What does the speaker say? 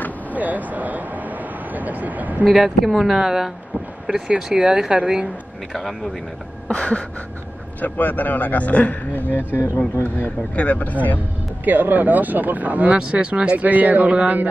Mira esta, la casita. Mirad qué monada. Preciosidad de jardín. Ni cagando dinero. Se puede tener una casa así. Mira, mira ese Rolls Royce ahí aparcado. Qué depresión. Qué horroroso, por favor. No sé, es una estrella colgando.